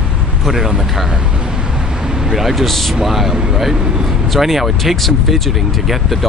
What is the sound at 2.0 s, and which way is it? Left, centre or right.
Vehicle, centre.